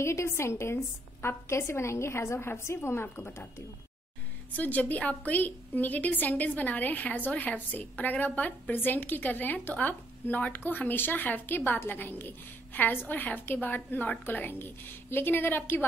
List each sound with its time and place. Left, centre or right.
0.0 s a woman's voice: left
4.6 s a woman's voice: left